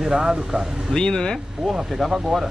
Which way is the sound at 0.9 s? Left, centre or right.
Left.